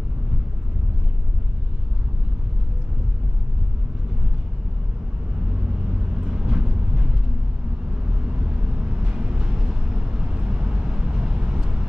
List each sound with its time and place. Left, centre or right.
6.2 s vehicle: centre
8.5 s vehicle: right